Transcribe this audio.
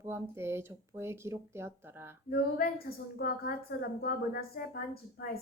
여로보암 때에 족보에 기록되었더라. 르우벤 자손과 갓 사람과 므낫세 반 지파에서.